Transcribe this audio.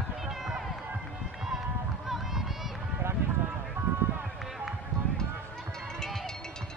But I'm just talking about.